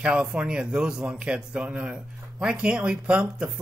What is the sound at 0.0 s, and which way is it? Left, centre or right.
Speech, centre.